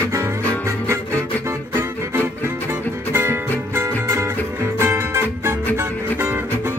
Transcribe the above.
(no speech)